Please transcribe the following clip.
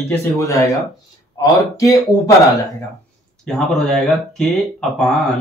तरीके से हो जाएगा और के ऊपर आ जाएगा, यहां पर हो जाएगा के अपान।